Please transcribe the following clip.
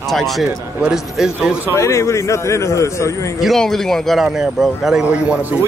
Type shit. But it ain't really nothing in the hood, so you ain't. You don't really want to go down there, bro. That ain't where you want to be.